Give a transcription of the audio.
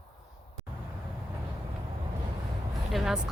Biraz.